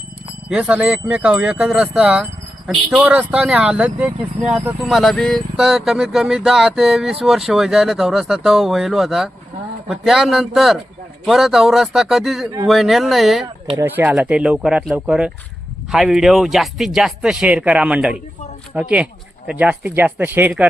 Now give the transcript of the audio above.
हे साला एकमेकावर एकच रस्ता आणि तो रस्ता आणि हालत देखीस नाही. आता तुम्हाला बी तर कमीत कमी 10 ते 20 वर्ष वय जायला तो रस्ता तो होईल होता. मग त्यानंतर परत हा रस्ता कधीच वळणेल नाही. तर असे आला ते लवकरात लवकर हा व्हिडिओ जास्तीत जास्त शेअर करा मंडळी. ओके, तर जास्तीत जास्त शेअर करा.